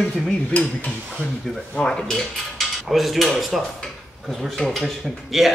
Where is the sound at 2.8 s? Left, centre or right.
Centre.